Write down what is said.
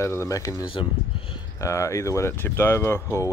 Out of the mechanism, either when it tipped over or